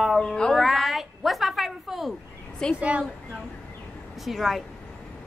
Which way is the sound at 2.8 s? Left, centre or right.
Right.